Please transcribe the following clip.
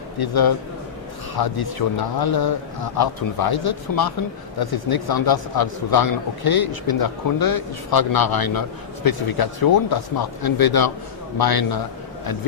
Diese traditionelle Art und Weise zu machen, das ist nichts anderes als zu sagen, okay, ich bin der Kunde, ich frage nach einer Spezifikation, das macht entweder mein